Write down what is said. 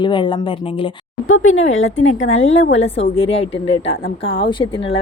വെള്ളം വരണമെങ്കിൽ. ഇപ്പോൾ പിന്നെ വെള്ളത്തിനൊക്കെ നല്ലപോലെ സൗകര്യമായിട്ടുണ്ട് കേട്ടോ. നമുക്ക് ആവശ്യത്തിനുള്ള.